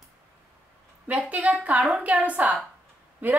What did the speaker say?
व्यक्तिगत कानून के अनुसार।